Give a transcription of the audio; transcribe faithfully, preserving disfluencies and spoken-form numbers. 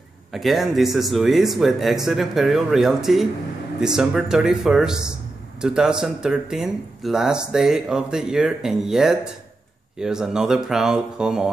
Again, this is Luis with Exit Imperial Realty, December thirty-first, two thousand thirteen, last day of the year, and yet here's another proud homeowner.